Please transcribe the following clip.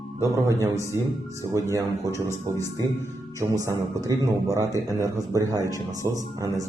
Доброго дня усім! Сьогодні я вам хочу розповісти, чому саме потрібно обирати енергозберігаючий насос, а не